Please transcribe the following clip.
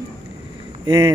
And